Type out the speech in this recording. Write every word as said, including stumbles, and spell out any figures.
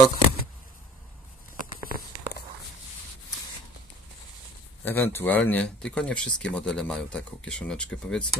Ewentualnie, tylko nie wszystkie modele mają taką kieszoneczkę, powiedzmy.